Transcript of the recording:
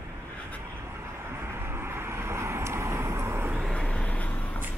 (no speech)